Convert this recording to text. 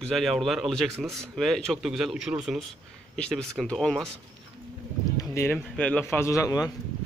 Güzel yavrular alacaksınız ve çok da güzel uçurursunuz. Hiç de bir sıkıntı olmaz diyelim ve lafı fazla uzatmadan.